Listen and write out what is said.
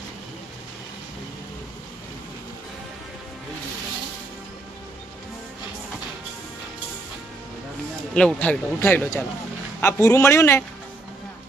એટલે ઉઠાવી લો, ઉઠાવી લો. ચાલો, આ પૂરું મળ્યું ને?